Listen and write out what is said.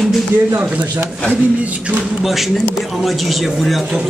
Şimdi değerli arkadaşlar, hepimiz Köprübaşı'nın bir amacı için buraya toplandık.